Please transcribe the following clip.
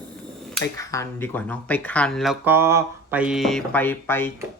ไปคานส์ดีกว่าเนาะไปคานส์แล้วก็ไป